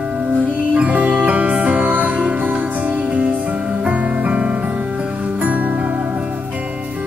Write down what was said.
森に咲いた小さな花。